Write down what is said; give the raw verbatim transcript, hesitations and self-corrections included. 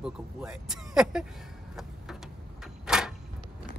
Book of what?